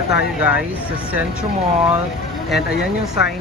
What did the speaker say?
Tayo guys sa Xentro Mall and ayan yung sign.